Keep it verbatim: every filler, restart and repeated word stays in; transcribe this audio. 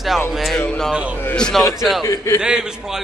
Out, man. You know, there's no telling. Dave is probably.